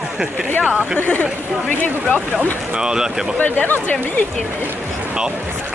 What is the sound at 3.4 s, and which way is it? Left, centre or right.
Speech, left.